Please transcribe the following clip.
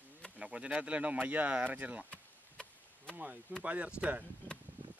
இன்னும் கொஞ்ச நேரத்தில் இன்னும் மையா அரைச்சிடலாம். ஆமாம், இப்பயும் பாதி அரைச்சிட்டேன்.